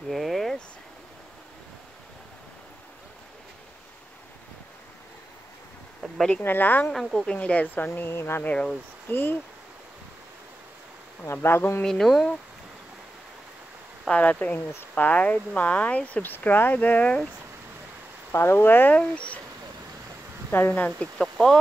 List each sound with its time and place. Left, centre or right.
0.1 s a sound: centre
6.1 s speech: centre
6.4 s speech: left
6.9 s speech: centre; by 8.4 s left
8.4 s speech: centre
11.3 s speech: left
11.8 s speech: centre
14.0 s speech: centre
18.3 s speech: left; by 19.4 s centre
20.5 s speech: left